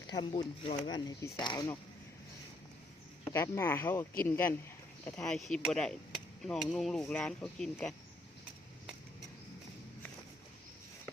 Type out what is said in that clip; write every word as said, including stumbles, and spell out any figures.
ทำบุญร้อยวันให้พี่สาวเนาะ กลับมาเขาก็กินกันกระทายคลิปบ่ได้น้องนุ่งลูกหลานเขากินกัน